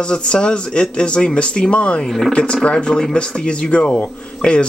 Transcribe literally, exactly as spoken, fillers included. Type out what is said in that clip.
As it says, it is a misty mine. It gets gradually misty as you go. Hey, is